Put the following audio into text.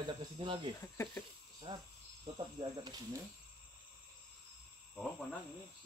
Ajak ke sini lagi. Saya tetap diajak ke sini. Tolong pandang ini.